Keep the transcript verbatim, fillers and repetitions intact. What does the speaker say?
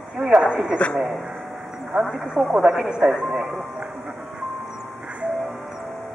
勢いが悪いですね。単軸走行だけにしたいですね。